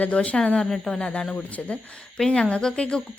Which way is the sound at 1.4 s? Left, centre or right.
Left.